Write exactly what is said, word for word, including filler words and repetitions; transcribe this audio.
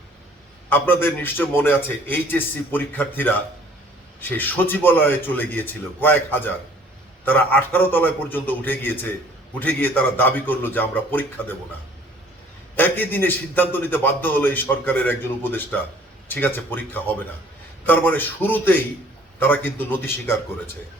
আপনাদের নিশ্চয় মনে আছে, এইচএসসি পরীক্ষার্থীরা সেই সচিবালয়ে চলে গিয়েছিল, কয়েক হাজার। তারা আঠারো তলায় পর্যন্ত উঠে গিয়েছে। উঠে গিয়ে তারা দাবি করলো যে আমরা পরীক্ষা দেব না। একই দিনে সিদ্ধান্ত নিতে বাধ্য হলো এই সরকারের একজন উপদেষ্টা, ঠিক আছে, পরীক্ষা হবে না। তার মানে শুরুতেই তারা কিন্তু নতি স্বীকার করেছে।